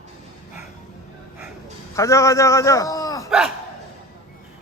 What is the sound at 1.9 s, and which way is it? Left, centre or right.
A man's voice, centre.